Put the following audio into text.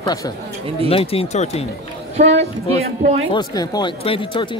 Pressure. Indeed. 19-13. First game point. First game point, 20-13.